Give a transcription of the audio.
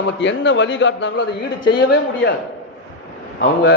நமக்கு என்ன வழிகாட்டினாங்களோ அதை ஈடு செய்யவே முடியாது. அவங்க.